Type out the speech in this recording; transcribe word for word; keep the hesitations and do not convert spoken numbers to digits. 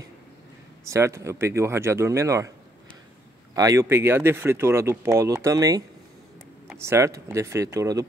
Certo? Eu peguei o radiador menor. Aí eu peguei a defletora do Polo também, certo? A defletora do